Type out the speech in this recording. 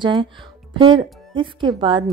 जाएं। फिर इसके बाद।